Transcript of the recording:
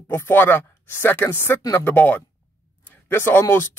before the second sitting of the board. This almost